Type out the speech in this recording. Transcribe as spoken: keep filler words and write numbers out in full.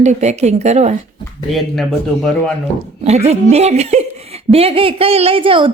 Packing કરવા. Bag ને બધું ભરવાનું. હજી બેગ બેગ કઈ લઈ જાવ.